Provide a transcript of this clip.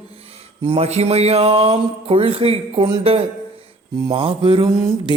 மகிமையாம் கொள்கை கொண்ட மாபெரும்.